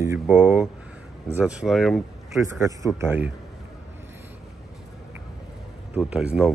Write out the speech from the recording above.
Bo zaczynają pryskać tutaj. Tutaj znowu.